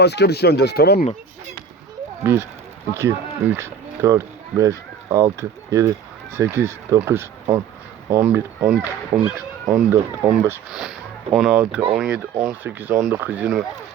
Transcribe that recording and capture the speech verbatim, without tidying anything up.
Başka bir şey oynayacağız, tamam mı? bir, iki, üç, dört, beş, altı, yedi, sekiz, dokuz, on, on bir, on iki, on üç, on dört, on beş, on altı, on yedi, on sekiz, on dokuz, yirmi.